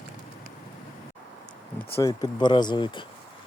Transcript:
Цей підберезовик.